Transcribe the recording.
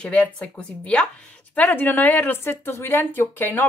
Viceversa e così via. Spero di non avere rossetto sui denti, ok, no.